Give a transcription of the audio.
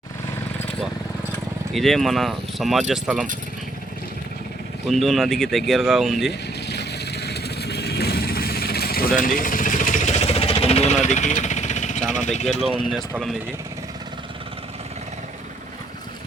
ఇదే మన సమాజ స్థలం. కుందు నదికి దగ్గరగా ఉంది. చూడండి, కుందు నదికి చాలా దగ్గరలో ఉండే స్థలం ఇది.